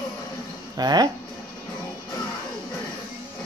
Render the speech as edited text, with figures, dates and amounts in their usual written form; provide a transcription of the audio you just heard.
Eh?